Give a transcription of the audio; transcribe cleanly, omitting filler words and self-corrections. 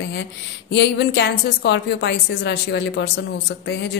हैं, या even cancer, Scorpio, Pisces राशि वाले पर्सन हो सकते हैं।